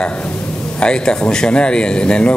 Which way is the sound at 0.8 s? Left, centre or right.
Centre.